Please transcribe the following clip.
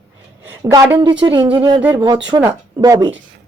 Garden রিচের ইঞ্জিনিয়ারদের ভৎসনা ববির।